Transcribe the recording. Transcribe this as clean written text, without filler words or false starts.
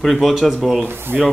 Prvý polčas bol vyrovnaný.